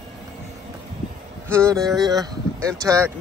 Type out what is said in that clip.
Hood area intact.